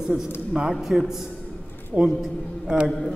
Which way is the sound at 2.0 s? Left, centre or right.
Right.